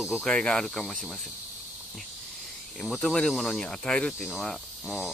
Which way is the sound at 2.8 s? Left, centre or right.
Centre.